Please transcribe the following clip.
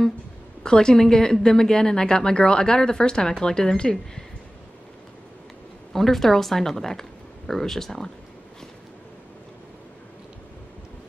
Collecting them again, and I got my girl. I got her the first time I collected them too. I wonder if they're all signed on the back, or it was just that one.